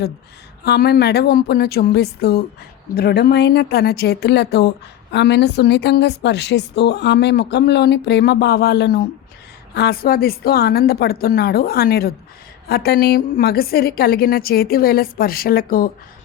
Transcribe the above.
ఆమె మెడ వంపును చుంబిస్తూ దృఢమైన తన చేతులతో ఆమెను సున్నితంగా స్పర్శిస్తూ ఆమె ముఖంలోని ప్రేమ భావాలను ఆస్వాదిస్తూ ఆనందపడుతున్నాడు అనిరుద్. అతని మగసిరి కలిగిన చేతివేల స్పర్శలకు.